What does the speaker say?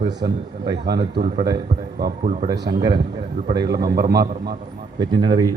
person Raihanath ഉൾപ്പെടെ, ബാപ്പു ഉൾപ്പെടെ, ശങ്കരൻ ഉൾപ്പെടെയുള്ള മെമ്പർമാർ, വെറ്റിനറി